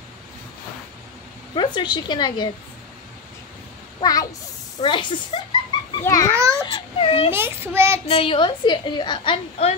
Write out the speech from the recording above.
Fruits or chicken nuggets? Rice. Rice. Yeah. Fruit mixed with. No, you also you and.